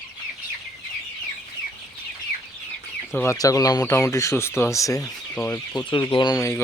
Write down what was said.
তো বাচ্চাগুলো মোটামুটি সুস্থ আছে, তো প্রচুর গরম এই।